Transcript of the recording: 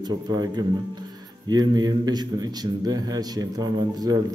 Toprağa gömün. 20-25 gün içinde her şeyin tamamen düzeldiği.